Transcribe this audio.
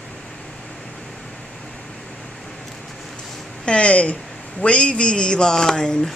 Hey, wavy line.